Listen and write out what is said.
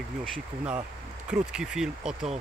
Miłośników na krótki film. Oto.